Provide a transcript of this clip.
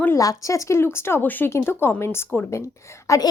লাগছে আজকের লুকসটা অবশ্যই কিন্তু কমেন্টস করবেন। আর।